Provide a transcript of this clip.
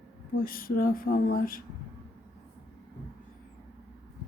Boş zürafam var.